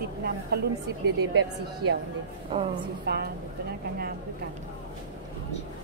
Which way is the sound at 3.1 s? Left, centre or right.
Right.